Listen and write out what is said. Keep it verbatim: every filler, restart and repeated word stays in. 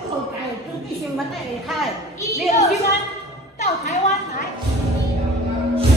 一二三，到台湾来。